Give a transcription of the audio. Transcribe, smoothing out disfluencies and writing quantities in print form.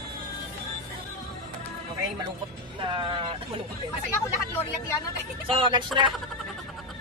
Okay, malungkot na malungkot din. Masaya ko lahat, Gloria Tiana. So, lunch na.